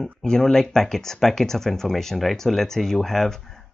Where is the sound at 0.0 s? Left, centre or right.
Centre.